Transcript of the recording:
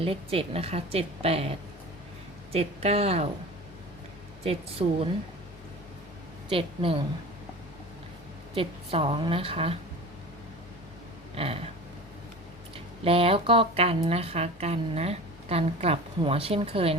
เลข7นะคะ78 79 70 71 72นะคะ แล้วก็กันนะคะกันนะกันกลับหัวเช่นเคย